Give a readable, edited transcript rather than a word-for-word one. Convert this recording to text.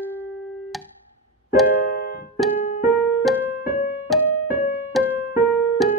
(no speech)